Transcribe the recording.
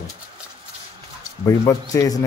भाई बच्चे इसने।